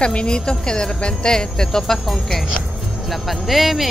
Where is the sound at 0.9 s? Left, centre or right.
Left.